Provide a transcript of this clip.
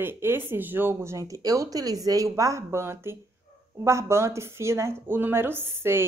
Esse jogo, gente, eu utilizei o barbante fio, né? O número 6.